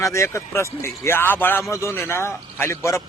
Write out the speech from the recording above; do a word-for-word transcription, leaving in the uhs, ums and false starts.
आता एकच प्रश्न आहे, हे आभाळामधून आहे ना खाली बर्फ.